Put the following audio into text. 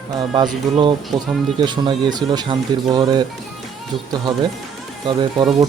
বাসগুলো প্রথম দিকে শোনা গিয়েছিল শান্তির বহরে যুক্ত হবে, তবে পরবর্তী।